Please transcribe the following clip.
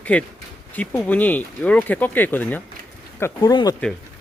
이렇게 뒷부분이 이렇게 꺾여 있거든요. 그러니까 그런 것들.